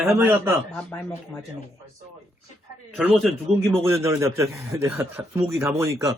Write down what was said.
할머니 아까 밥 많이 먹고 맞으는 게. 젊었을 땐 두 공기 먹어야 된다는데 갑자기 내가 두 공기 다 먹으니까.